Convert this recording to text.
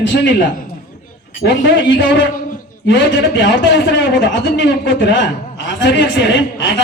Tension ಇಲ್ಲ. ಒಂದು ಈಗ ಅವರು 7 ಜನದ ಯಾವ್ದೇ ಹೆಸರು ಹೇಳ್ಬೋದು, ಅದನ್ನ ನೀವು ಒಪ್ಕೋತೀರಾ? ಸರಿ ಅಂತ ಹೇಳಿ.